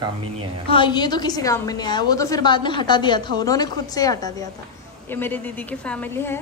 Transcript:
काम भी नहीं आया। हाँ, ये तो किसी काम में नहीं आया, वो तो फिर बाद में हटा दिया था उन्होंने, खुद से ही हटा दिया था। ये मेरी दीदी की फैमिली है।